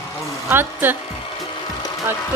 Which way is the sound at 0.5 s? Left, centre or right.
Right.